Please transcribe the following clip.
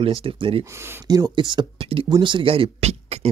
dɛn stɛp dɛn de. Yu no, wi no se di gay de pik in